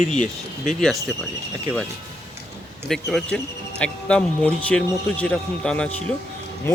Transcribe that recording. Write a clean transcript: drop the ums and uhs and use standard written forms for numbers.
বেরিয়ে আসতে পারে একেবারে। দেখতে পাচ্ছেন একদম মরিচের মতো যেরকম দানা ছিল।